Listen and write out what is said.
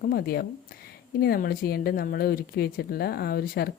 മതിയാവും. ഇനി നമ്മൾ ചെയ്യേണ്ടത്, നമ്മൾ ഒരുക്കി വെച്ചിട്ടുള്ള ആ ഒരു ശർക്കര.